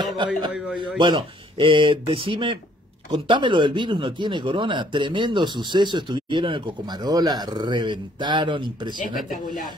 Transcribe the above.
Voy. Bueno, decime, contame lo del virus no tiene corona. Tremendo suceso, estuvieron en el Cocomarola, reventaron, impresionante. Espectacular.